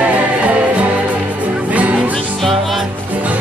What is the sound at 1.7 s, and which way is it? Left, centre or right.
Music, right.